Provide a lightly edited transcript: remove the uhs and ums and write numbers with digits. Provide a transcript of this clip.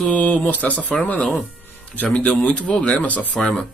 Mostrar essa forma não. Já me deu muito problema essa forma.